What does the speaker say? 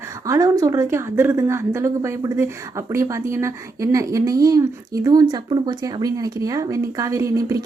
ஹலோன்னு சொல்கிறதுக்கே அதிருதுங்க, அந்தளவுக்கு பயப்படுது. அப்படியே பார்த்தீங்கன்னா என்னையும் இதுவும் சப்புன்னு போச்சே அப்படின்னு நினைக்கிறியா? காவேரி என்னையும் பிரிக்க.